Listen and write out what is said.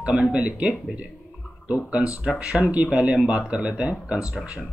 Comment में लिख के भेजें। तो कंस्ट्रक्शन की पहले हम बात कर लेते हैं। कंस्ट्रक्शन।